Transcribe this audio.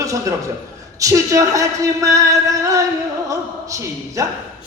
손 들어보세요. 주저하지 말아요. 시작.